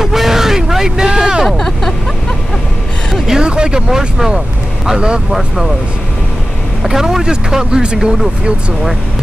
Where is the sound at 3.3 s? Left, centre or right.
Right.